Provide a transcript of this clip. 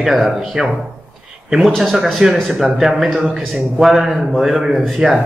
De la religión. En muchas ocasiones se plantean métodos que se encuadran en el modelo vivencial.